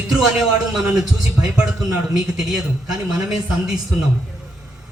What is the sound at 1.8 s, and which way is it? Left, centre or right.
A man's voice, centre.